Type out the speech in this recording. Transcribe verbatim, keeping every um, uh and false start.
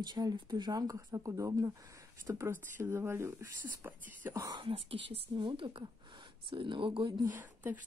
Вначале в пижамках так удобно, что просто сейчас заваливаешься спать и все. Носки сейчас сниму только свои новогодние. Так что.